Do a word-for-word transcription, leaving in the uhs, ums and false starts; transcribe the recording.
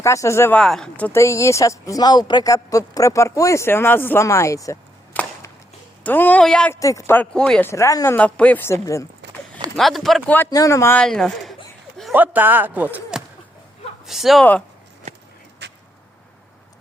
Каша жива, то ти її зараз знову прика- припаркуєш, і вона зламається. Тому як ти паркуєш? Реально напився, блін. Надо паркувати нормально. Отак от. Все.